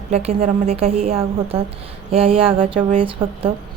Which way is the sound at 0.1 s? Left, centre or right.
Right.